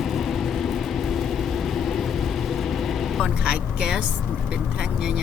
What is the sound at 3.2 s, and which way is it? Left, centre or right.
Speech, centre.